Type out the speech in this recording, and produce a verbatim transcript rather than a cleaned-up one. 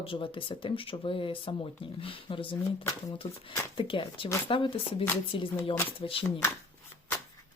Насолоджуватися тим, що ви самотні, розумієте? Тому тут таке, чи ви ставите собі за ціль знайомства, чи ні.